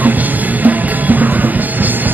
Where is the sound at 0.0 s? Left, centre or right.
Right.